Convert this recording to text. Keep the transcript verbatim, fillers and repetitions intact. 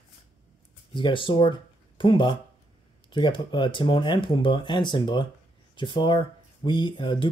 He's got a sword. Pumbaa. So we got uh, Timon and Pumbaa and Simba. Jafar, we uh, Duke.